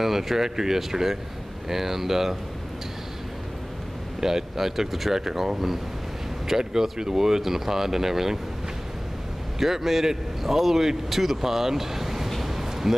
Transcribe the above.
On a tractor yesterday, and yeah, I took the tractor home and tried to go through the woods and the pond and everything. Garrett made it all the way to the pond and